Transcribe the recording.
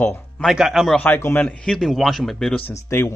My guy Elmer Heiko, man, he's been watching my videos since day